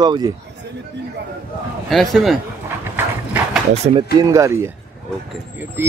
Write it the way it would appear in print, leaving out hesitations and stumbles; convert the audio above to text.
बाबूजी? ऐसे में तीन गाड़ी है। ओके।